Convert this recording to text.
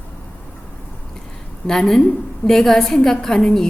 나는 내가 생각하는.